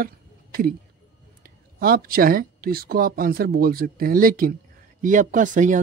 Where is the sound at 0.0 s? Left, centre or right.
Right.